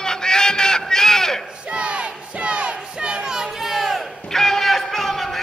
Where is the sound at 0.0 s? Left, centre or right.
Centre.